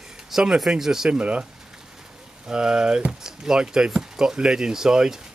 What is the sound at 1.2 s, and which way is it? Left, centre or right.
Speech, right.